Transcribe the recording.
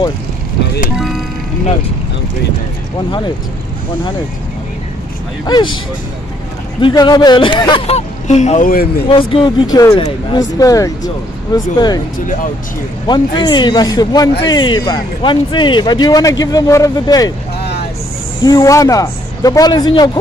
Boy. Not. I'm great. 100. 100. Aish. Bikarabele. What's good, BK? Respect. Respect. Out here. One thing, one thing, one thing. But do you want to give them word of the day? Do you wanna? The ball is in your